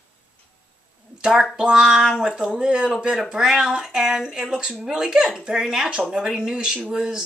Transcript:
Dark blonde with a little bit of brown, and it looks really good, very natural. Nobody knew she was